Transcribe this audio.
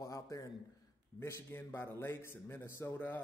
Out there in Michigan by the lakes and Minnesota.